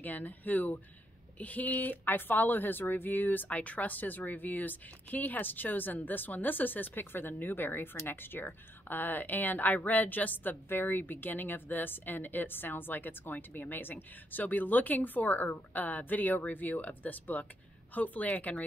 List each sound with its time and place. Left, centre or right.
0.0 s a woman's voice: left